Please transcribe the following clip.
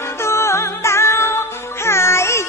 Thương đau hãy.